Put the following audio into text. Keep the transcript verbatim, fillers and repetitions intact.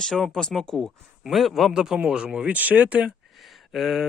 Що вам по смаку. Ми вам допоможемо відшити. Е,